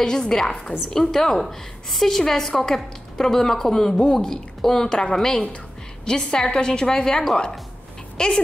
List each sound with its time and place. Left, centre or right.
0.0 s a woman's voice: centre